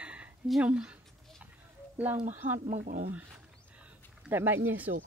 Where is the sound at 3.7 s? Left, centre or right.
Centre.